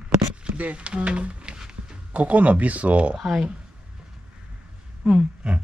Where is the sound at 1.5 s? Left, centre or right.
Centre.